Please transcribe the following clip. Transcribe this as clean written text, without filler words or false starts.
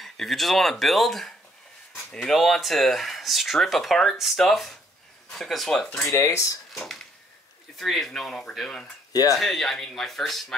If you just want to build, and you don't want to strip apart stuff, took us what, 3 days? 3 days of knowing what we're doing. Yeah. Yeah, I mean, my first